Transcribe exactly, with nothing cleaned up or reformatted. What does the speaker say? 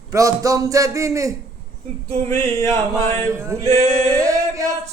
প্রথম যেদিন তুমি আমায় ভুলে। গেছো।